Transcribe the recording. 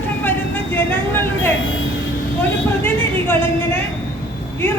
വരുന്ന ജനങ്ങളുടെ ഒരു പ്രതിനിധികൾ ഇങ്ങനെ ഈ.